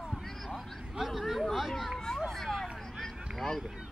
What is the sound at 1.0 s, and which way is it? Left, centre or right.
Vehicle, centre.